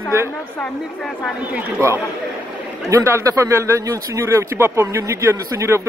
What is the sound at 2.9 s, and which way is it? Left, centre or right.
Speech, right.